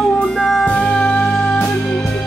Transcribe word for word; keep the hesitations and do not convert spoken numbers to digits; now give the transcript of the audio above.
นาน